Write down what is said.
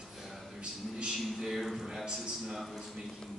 There's an issue there. Perhaps it's not what's making